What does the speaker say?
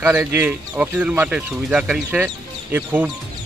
સરકારે જે ઓક્સિજન માટે સુવિધા કરી છે એ ખૂબ.